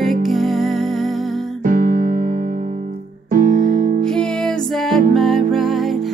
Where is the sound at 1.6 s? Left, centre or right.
Right.